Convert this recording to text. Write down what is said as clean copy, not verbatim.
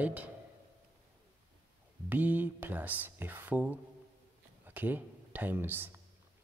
B plus a 4, okay, times.